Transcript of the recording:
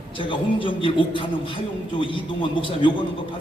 제가 홍정길, 옥한음, 하용조, 이동원 목사님 욕하는 거.